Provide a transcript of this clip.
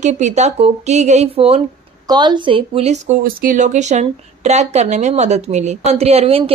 के पिता को की गई फोन कॉल से पुलिस को उसकी लोकेशन ट्रैक करने में मदद मिली। मंत्री अरविंद।